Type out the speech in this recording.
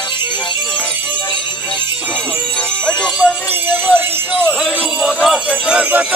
Hai după mine, măi, viitor! Hai după.